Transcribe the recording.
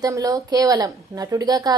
జీవితంలో కేవలం నటుడిగా కాదు.